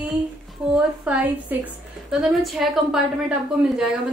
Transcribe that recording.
3 4 5 6, तो अंदर में 6 कंपार्टमेंट आपको मिल जाएगा।